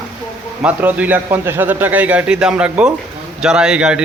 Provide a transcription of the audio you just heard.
মাত্র 2,50,000 টাকা এই গাড়িটির দাম রাখবো। যারা এই গাড়িটি